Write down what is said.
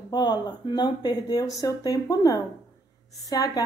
Bola não perdeu seu tempo, não. Se agarrou.